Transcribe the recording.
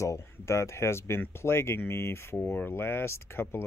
That has been plaguing me for last couple